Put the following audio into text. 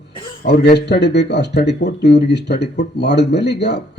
ಅವ್ರಿಗೆ ಎಷ್ಟು ಅಡಿ ಬೇಕೋ ಅಷ್ಟು ಅಡಿ ಕೊಟ್ಟು, ಇವ್ರಿಗೆ ಇಷ್ಟು ಅಡಿ ಕೊಟ್ಟು ಮಾಡಿದ್ಮೇಲೆ ಈಗ.